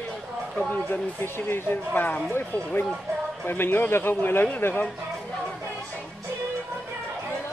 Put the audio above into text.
Công dân citizen và mỗi phụ huynh. Vậy mình có được không? Người lớn có được không?